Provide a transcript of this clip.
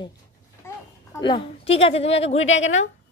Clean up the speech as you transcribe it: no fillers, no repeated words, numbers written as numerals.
না ঠিক আছে, তুমি আগে ঘুড়িটা এঁকে নাও।